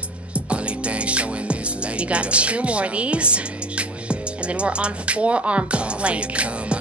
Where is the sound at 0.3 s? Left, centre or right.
Right.